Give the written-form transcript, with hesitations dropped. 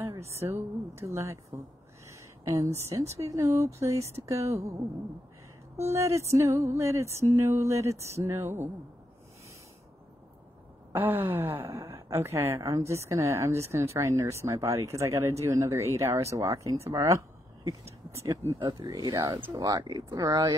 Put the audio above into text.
Is so delightful. And since we've no place to go, let it snow, let it snow, let it snow. Okay, I'm just gonna try and nurse my body because I gotta do another 8 hours of walking tomorrow. I gotta do another 8 hours of walking tomorrow.